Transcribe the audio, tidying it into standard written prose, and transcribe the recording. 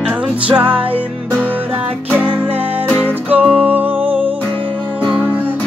I'm trying, but I can't let it go.